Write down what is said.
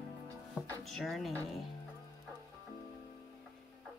Journey.